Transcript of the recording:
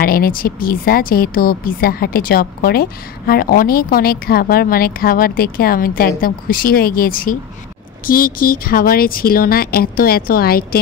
আর এনেছে পিৎজা, যেহেতু পিৎজা হাটে জব করে। আর অনেক অনেক খাবার, মানে খাবার দেখে আমি তো একদম খুশি হয়ে গিয়েছি। কি কি খাবারে ছিল না, এত এত আইটেম।